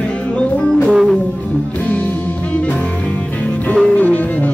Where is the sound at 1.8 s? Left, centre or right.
Left.